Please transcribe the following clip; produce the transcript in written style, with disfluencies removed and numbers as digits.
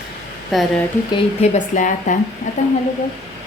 तर ठीक आहे, इथे बसला आहे आता. आता हॅलो कर.